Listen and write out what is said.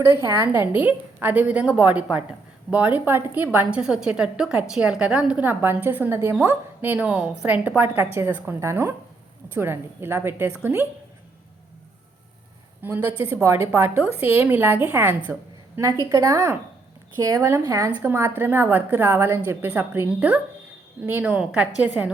ఇప్పుడు హ్యాండ్ అండి, అదేవిధంగా body part. Body పార్ట్కి బంచెస్ వచ్చేటట్టు కట్ చేయాలి కదా, అందుకు నా బంచెస్ ఉన్నదేమో నేను front part cut చేసేసుకుంటాను. చూడండి, ఇలా పెట్టేసుకుని ముందు వచ్చేసి body part same ఇలాగే హ్యాండ్స్. నాకు ఇక్కడ కేవలం హ్యాండ్స్కి మాత్రమే ఆ వర్క్ రావాలని చెప్పేసి ఆ ప్రింట్ నేను కట్ చేశాను.